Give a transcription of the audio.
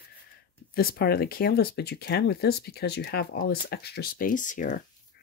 this part of the canvas, but you can with this because you have all this extra space here.